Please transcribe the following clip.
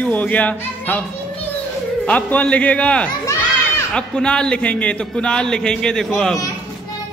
हो गया। हाँ, अब कौन लिखेगा? अब कुणाल लिखेंगे, तो कुणाल लिखेंगे। देखो अब।